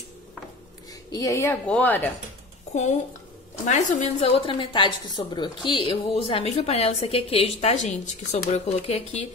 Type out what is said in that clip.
E aí agora, com mais ou menos a outra metade que sobrou aqui, eu vou usar a mesma panela, isso aqui é queijo, tá, gente? Que sobrou, eu coloquei aqui.